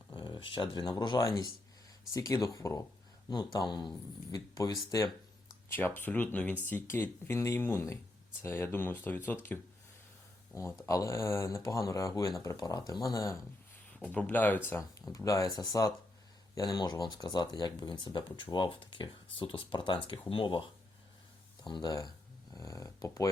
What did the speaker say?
Щедрий на врожайність, стійкий до хвороб. Ну, там відповісти, чи абсолютно він стійкий, він не імунний. Це, я думаю, 100%. От, але непогано реагує на препарати. У мене обробляється сад. Я не можу вам сказати, як би він себе почував в таких суто спартанських умовах, там, де по пояс.